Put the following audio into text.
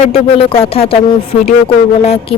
Birthday বলে কথা, তো আমি ভিডিও করব না কি।